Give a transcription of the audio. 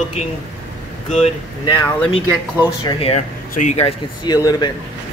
Looking good now. Let me get closer here so you guys can see a little bit.